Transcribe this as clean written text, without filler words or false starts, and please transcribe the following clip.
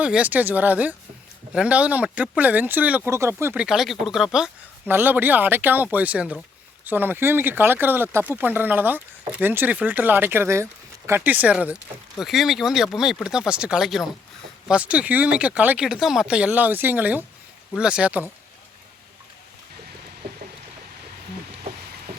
Wastage வராது. ரெண்டாவது நம்ம ட்ரிப்பில் வெஞ்சுரியில் கொடுக்குறப்போ இப்படி கலக்கி கொடுக்குறப்ப நல்லபடியாக அடைக்காமல் போய் சேர்ந்துடும். ஸோ நம்ம ஹியூமிக்கு கலக்கிறதுல தப்பு பண்ணுறதுனால தான் வெஞ்சுரி ஃபில்டரில் அடைக்கிறது, கட்டி சேர்றது. ஸோ ஹியூமிக்கு வந்து எப்போவுமே இப்படி தான் ஃபஸ்ட்டு கலக்கிடணும். ஃபஸ்ட்டு ஹியூமிக்கை கலக்கிட்டு தான் மற்ற எல்லா விஷயங்களையும் உள்ளே சேர்த்தணும்.